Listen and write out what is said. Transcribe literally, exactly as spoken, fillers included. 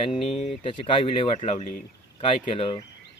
त्यांनी त्याची काय विल्हेवाट लावली, काय केलं?